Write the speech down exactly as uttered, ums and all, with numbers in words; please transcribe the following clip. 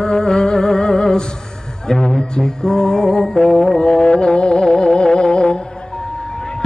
Nyawiji kumala.